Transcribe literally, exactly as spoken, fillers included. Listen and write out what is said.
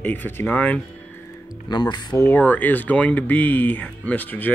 eight fifty-nine. Number four is going to be Mister J.